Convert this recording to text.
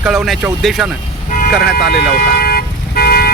कळवण्याच्या उद्देशानं करण्यात आलेला होता.